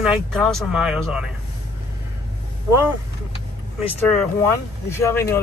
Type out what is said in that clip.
9,000 miles on it. Well, Mr. Juan, if you have any other